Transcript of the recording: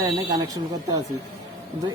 এনে কানেকশন করতে আছি, কিন্তু।